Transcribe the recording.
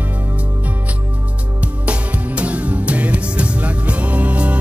Mereces la gloria.